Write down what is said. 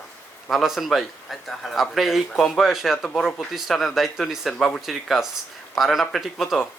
ভালো আছেন ভাই? আপনি এই কম বয়সে এত বড় প্রতিষ্ঠানের দায়িত্ব নিচ্ছেন, বাবুর্চির কাজ পারেন আপনি ঠিক মতো?